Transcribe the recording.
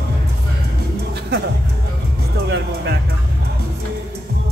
Still gotta move back, huh?